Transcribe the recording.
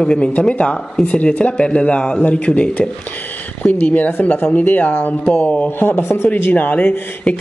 Ovviamente a metà inserirete la perla e la richiudete. Quindi mi era sembrata un'idea un po' abbastanza originale e